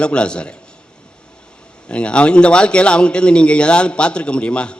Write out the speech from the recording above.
விடக்கூடாது சார். இந்த வாழ்க்கையில் அவங்ககிட்டேருந்து நீங்கள் ஏதாவது பார்த்துருக்க முடியுமா?